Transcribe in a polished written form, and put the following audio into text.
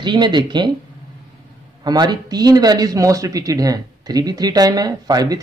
3 में देखें, हमारी 3 values most repeated हैं, 3 भी 3 टाइम है, 5 भी।